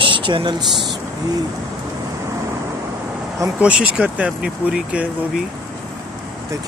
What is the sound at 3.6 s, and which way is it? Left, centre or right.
Speech, centre.